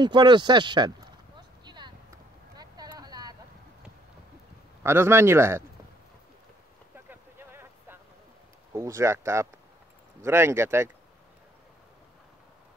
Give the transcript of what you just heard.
Van összesen? Most 9. Megtele a láda. Hát az mennyi lehet? Csak nem tudja, mert megszámolom. 20 zsák táp. Ez rengeteg.